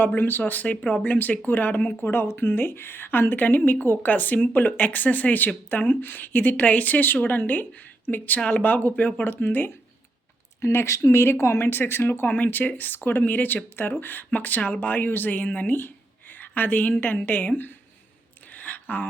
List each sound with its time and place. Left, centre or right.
0.0 s speech: left
10.8 s speech: left
18.5 s a sound: left